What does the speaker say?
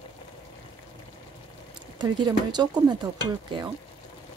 들기름을 조금만 더 부을게요.